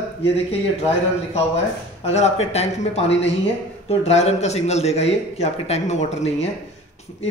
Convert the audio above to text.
ये देखिए, ये ड्राई रन लिखा हुआ है। अगर आपके टैंक में पानी नहीं है तो ड्राई रन का सिग्नल देगा ये कि आपके टैंक में वाटर नहीं है।